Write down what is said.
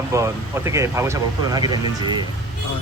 한번 어떻게 barbershop 오픈하게 됐는지.